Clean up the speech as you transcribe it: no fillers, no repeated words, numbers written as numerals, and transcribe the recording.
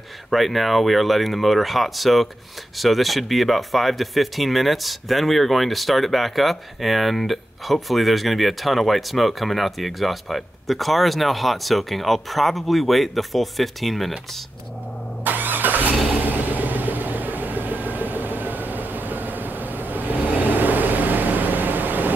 Right now we are letting the motor hot soak, so this should be about 5 to 15 minutes. Then we are going to start it back up, and hopefully there's going to be a ton of white smoke coming out the exhaust pipe. The car is now hot soaking. I'll probably wait the full 15 minutes.